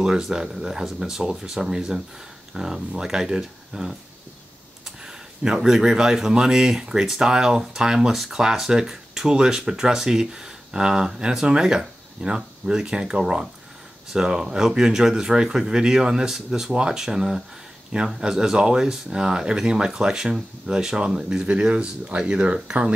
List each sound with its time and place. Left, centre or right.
0.0 s speech: centre